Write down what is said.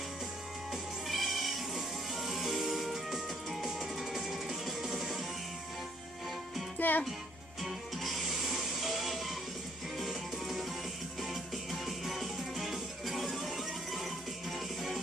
Yeah.